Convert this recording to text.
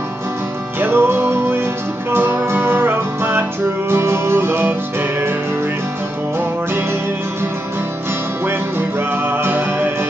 Yellow is the color of my true love's hair in the morning when we rise.